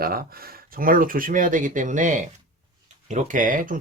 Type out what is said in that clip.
정말로 조심해야 되기 때문에 이렇게 좀.